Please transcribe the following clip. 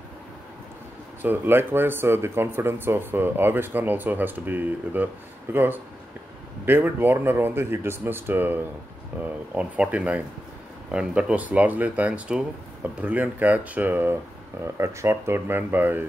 So likewise, the confidence of Avesh Khan also has to be there, because David Warner வந்து he dismissed on 49, and that was largely thanks to a brilliant catch at short third man by